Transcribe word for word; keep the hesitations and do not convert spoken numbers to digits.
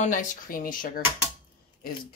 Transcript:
Nice creamy sugar is